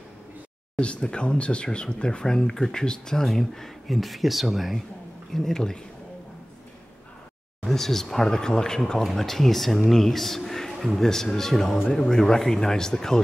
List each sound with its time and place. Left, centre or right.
0.7 s speech: left; by 4.8 s centre
5.3 s speech: centre
7.6 s speech: centre